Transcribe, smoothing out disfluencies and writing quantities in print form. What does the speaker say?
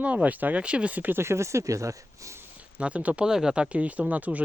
Tak? Jak się wysypie, to się wysypie, tak? Na tym to polega, tak kiedyś to w naturze.